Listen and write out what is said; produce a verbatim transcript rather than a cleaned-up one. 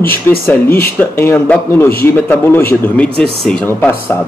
De especialista em endocrinologia e metabologia, dois mil e dezesseis, ano passado.